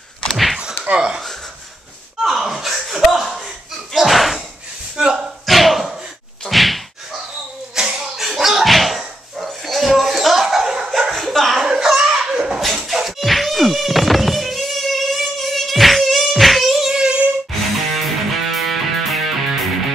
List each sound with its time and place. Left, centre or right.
0.3 s thunk: centre
0.9 s speech: centre
2.2 s chuckle: centre
3.9 s slam: centre
4.9 s a sound: centre
5.5 s dog: centre
6.5 s whack: centre
7.7 s a sound: centre
8.2 s slam: centre
11.0 s chuckle: centre
11.8 s a sound: centre
17.9 s music: centre